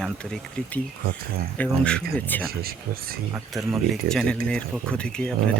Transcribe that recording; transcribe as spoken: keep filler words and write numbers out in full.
আন্তরিক প্রীতি এবং কথা আমি এখানেই শুভেচ্ছা। শেষ করছি। আক্তার মল্লিক ভিডিও দেখতে চ্যানেলের পক্ষ থাকুন। থেকে আপনাদের।